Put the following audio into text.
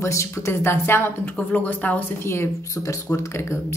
Vă și puteți da seama, pentru că vlogul ăsta o să fie super scurt, cred că.